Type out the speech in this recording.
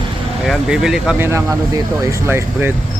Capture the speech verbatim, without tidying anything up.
Ayan, bibili kami ng ano dito, eh, sliced bread.